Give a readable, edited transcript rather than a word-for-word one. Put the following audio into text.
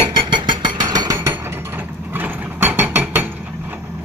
(no speech)